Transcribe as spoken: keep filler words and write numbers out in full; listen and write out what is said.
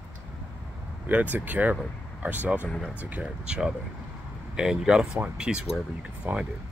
We gotta take care of ourselves and we gotta take care of each other. And you gotta find peace wherever you can find it.